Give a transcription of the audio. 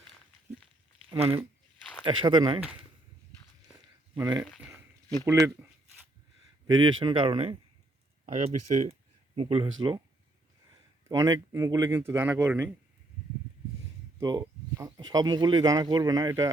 মানে একসাথে নয়, মানে মুকুলের ভেরিয়েশন কারণে আগা পিছে মুকুল হয়েছিল। অনেক মুকুলে কিন্তু দানা করেনি। তো সব মুকুলই দানা করবে না, এটা।